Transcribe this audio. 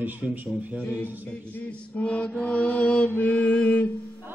Najświętszą ofiarę Jezusa Chrystusa. Składamy.